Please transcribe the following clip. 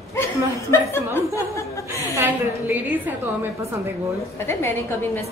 Maximum and ladies है तो हमें पसंद है गोल्ड। पता है मैंने कब इन्वेस्ट